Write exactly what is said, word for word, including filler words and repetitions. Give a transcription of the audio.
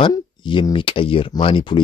የሚቀይር manipulate።